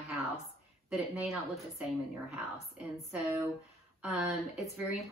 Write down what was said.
House, but it may not look the same in your house. And so it's very important.